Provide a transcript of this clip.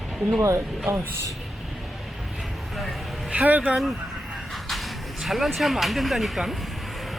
일로 가야지. 아씨. 하여간 잘난 체 하면 안 된다니까.